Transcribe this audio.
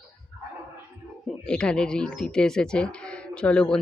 এখানে রিক দিতে এসেছে। চলো।